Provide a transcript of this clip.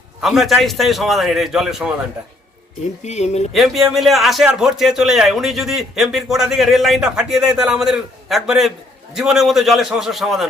আমরা চাই স্থায়ী সমাধান, এর এই জলের সমাধানটা। MP MLA MP MLA আসে আর ভোট চেয়ে চলে যায়। উনি যদি এমপির কোটা থেকে রেল লাইনটা ফাটিয়ে দেয়, তাহলে আমাদের একবারে জীবনের মতো জলের সমস্যার সমাধান।